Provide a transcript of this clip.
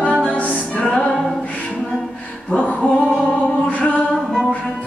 Она страшно похожа, может.